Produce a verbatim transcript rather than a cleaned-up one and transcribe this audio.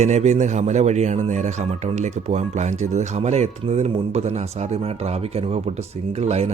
ജനേവയിൽ നിന്ന് ഹമല വഴിയാണ് നേരെ ഹമ ടൗണിലേക്ക് പോകാൻ പ്ലാൻ ചെയ്തത്. ഹമല എത്തുന്നതിന് മുൻപ് തന്നെ അസാധ്യമായ ട്രാഫിക് അനുഭവപ്പെട്ട് സിംഗിൾ ലൈൻ.